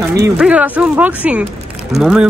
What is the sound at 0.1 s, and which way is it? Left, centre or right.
Speech, centre.